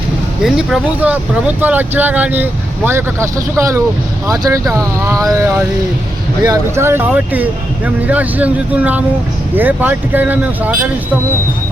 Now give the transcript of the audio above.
ఎన్ని ప్రభుత్వాలు వచ్చినా కానీ మా యొక్క కష్టసుఖాలు అది విచారణ కాబట్టి మేము నిరాశ చెందుతున్నాము. ఏ పార్టీకైనా మేము సహకరిస్తాము.